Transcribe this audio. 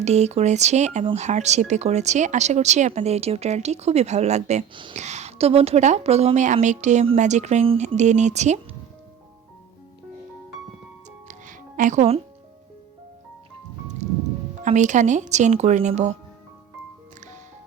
দিয়েই করেছি এবং হার্ট শেপে করেছি। আশা করছি আপনাদের এই টিউটোরিয়ালটি খুবই ভালো লাগবে। তো বন্ধুরা, প্রথমে আমি একটি ম্যাজিক রিং দিয়ে নিচ্ছি। এখন আমি এখানে চেন করে নেব।